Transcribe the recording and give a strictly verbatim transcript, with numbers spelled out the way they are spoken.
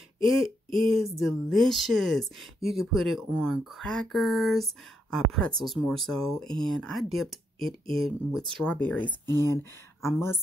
It is delicious. You can put it on crackers, uh, pretzels more so, and I dipped it in with strawberries. And I must